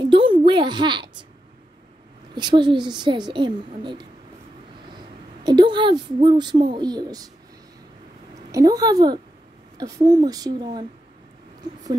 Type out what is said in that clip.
And don't wear a hat, especially if it says M on it. And don't have little small ears. And don't have a formal suit on for.